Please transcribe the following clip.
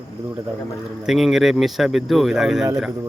ಬಿದ್ದುಬಿಟ್ಟಿದೆ ಇದ್ರ ಮೇಲೆ. ತೆಂಗಿನ ಗಿರಿ ಮಿಸ್ ಬಿದ್ದು ಇದಾಗಿದೆ ಅಂತೀರಾ? ಬಿದ್ದುಬಿಟ್ಟು.